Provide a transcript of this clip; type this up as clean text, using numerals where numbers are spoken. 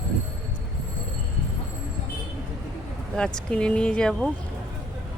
গাছ কিনে নিয়ে যাব।